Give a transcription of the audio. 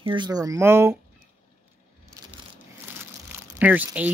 Here's the remote. Here's A.